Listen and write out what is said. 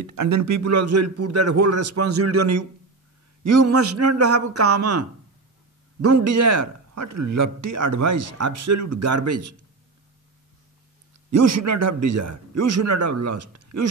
And then people also will put that whole responsibility on you. You must not have kama. Don't desire. What lofty advice, absolute garbage. You should not have desire. You should not have lust. You